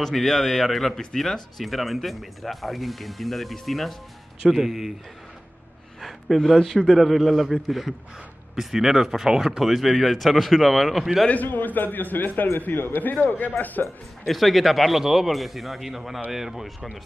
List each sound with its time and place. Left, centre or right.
0.0 s speech: centre
5.9 s a sound: centre
6.5 s speech: centre
11.4 s a man's voice: left
14.2 s speech: centre